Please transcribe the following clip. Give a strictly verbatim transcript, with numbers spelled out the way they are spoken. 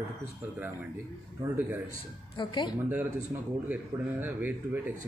Rupees per gram అండి, twenty two carats. Okay. మన దగ్గర తీసుకున్న గోల్డ్ ఎప్పుడైనా weight to weight exchange.